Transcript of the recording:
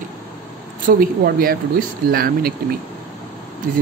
So what we have to do is laminectomy. This